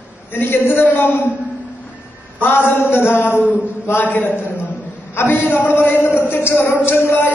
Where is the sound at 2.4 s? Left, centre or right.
Left.